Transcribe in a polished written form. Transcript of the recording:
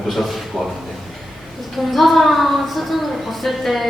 보셨을 것 같은데. 그래서 동사상 수준으로 봤을 때.